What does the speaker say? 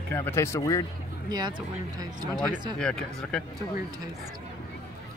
Can I have a taste of weird? Yeah, it's a weird taste. You want to taste it? Yeah, is it okay? It's a weird taste.